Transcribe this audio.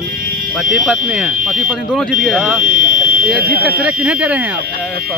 पति पत्नी है। पति पत्नी दोनों जीत गए। ये जीत का श्रेय किन्हें दे रहे हैं आप?